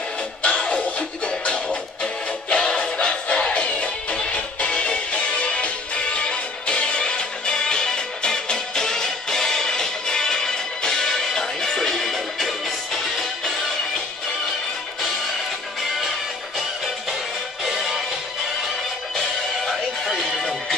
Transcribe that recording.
Oh, who you gonna call? I ain't afraid of no ghosts. I ain't afraid of no.